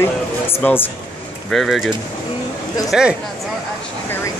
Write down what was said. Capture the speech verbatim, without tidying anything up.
It smells very, very good. Mm, those Hey! donuts are actually very